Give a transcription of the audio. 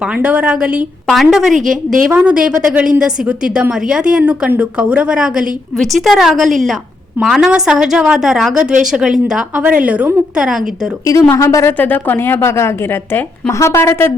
ಪಾಂಡವರಾಗಲಿ, ಪಾಂಡವರಿಗೆ ದೇವಾನುದೇವತೆಗಳಿಂದ ಸಿಗುತ್ತಿದ್ದ ಮರ್ಯಾದೆಯನ್ನು ಕಂಡು ಕೌರವರಾಗಲಿ ವಿಚಿತರಾಗಲಿಲ್ಲ. ಮಾನವ ಸಹಜವಾದ ರಾಗದ್ವೇಷಗಳಿಂದ ಅವರೆಲ್ಲರೂ ಮುಕ್ತರಾಗಿದ್ದರು. ಇದು ಮಹಾಭಾರತದ ಕೊನೆಯ ಭಾಗ ಆಗಿರತ್ತೆ. ಮಹಾಭಾರತದ.